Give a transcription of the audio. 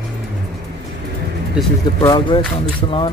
This is the progress on the salon.